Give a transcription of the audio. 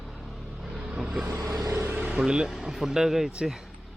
Okay, ഉള്ളിൽ ഫുഡൊക്കെ കഴിച്ച്.